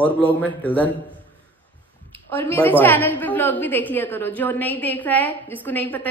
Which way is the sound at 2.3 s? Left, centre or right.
Centre.